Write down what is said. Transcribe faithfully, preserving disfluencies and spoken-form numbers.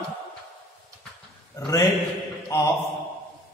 Rate of.